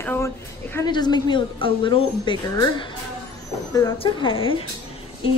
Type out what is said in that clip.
Own. It kind of does make me look a little bigger, but that's okay.